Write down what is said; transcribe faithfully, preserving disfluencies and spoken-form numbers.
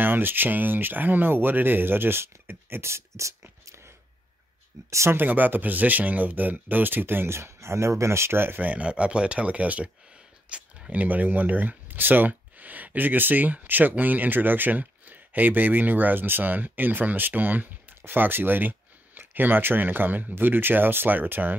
Has changed. I don't know what it is. I just, it, it's, it's something about the positioning of the those two things. I've never been a Strat fan. I, I play a Telecaster. Anybody wondering? So, as you can see, Chuck Ween introduction. Hey Baby, New Rising Sun, In From the Storm, Foxy Lady, Hear My Train Coming, Voodoo Child, Slight Return.